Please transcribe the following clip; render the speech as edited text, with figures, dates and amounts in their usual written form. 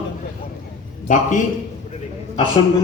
বাকি আসনগুলো।